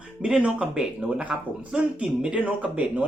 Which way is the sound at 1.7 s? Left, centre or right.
Right.